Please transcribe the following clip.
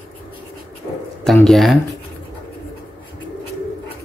Tăng giá.